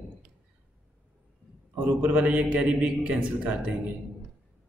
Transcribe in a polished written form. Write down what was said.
और ऊपर वाले ये कैरी भी कैंसिल कर देंगे।